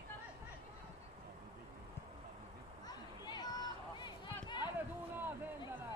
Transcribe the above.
Ära suuna endale!